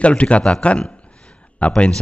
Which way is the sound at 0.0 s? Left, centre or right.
Left.